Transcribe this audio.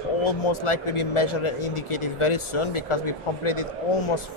All most likely be measured and indicated very soon because we've completed almost